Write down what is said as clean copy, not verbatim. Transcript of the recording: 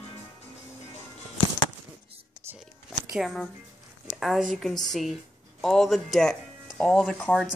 Take my camera. As you can see, all the cards.